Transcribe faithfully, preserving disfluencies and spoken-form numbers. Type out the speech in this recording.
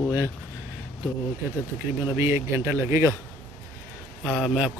हुए हैं, तो कहते हैं तकरीबन अभी एक घंटा लगेगा। आ, मैं आपको।